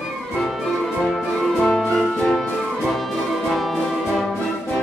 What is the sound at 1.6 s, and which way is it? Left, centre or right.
Music, centre.